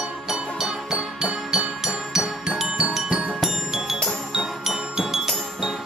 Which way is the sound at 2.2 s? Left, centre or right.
Right.